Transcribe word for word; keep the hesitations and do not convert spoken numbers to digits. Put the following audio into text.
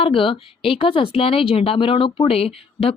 मार्ग एकच असल्याने झेंडा मिरवणूक पुढे.